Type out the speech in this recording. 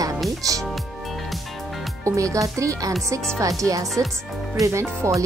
Damage. Omega-3 and 6 fatty acids prevent falling.